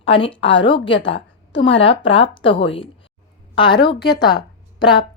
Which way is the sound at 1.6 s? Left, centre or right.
Left.